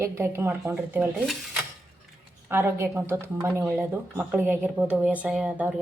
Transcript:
Egg ಹಾಕಿ ಮಾಡ್ಕೊಂಡಿರ್ತೀವಲ್ಲ ರೀ, ಆರೋಗ್ಯಕ್ಕಂತೂ ತುಂಬಾ ಒಳ್ಳೆಯದು. ಮಕ್ಕಳಿಗೆ ಆಗಿರ್ಬೋದು, ವಯಸ್ಸಾದವ್ರಿಗೆ.